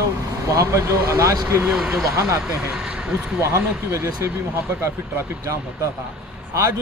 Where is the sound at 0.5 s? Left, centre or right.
Right.